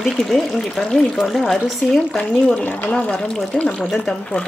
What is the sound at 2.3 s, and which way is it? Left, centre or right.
Speech, centre.